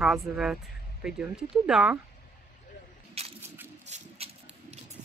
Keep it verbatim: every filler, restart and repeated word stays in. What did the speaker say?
Показывает. Пойдемте туда.